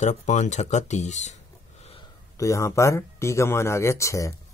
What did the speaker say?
तरफ 5 छक्का 30, तो यहाँ पर p का मान आ गया 6।